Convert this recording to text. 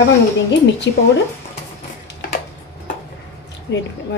अब हम लोग देंगे मिर्ची पाउडर, रेड।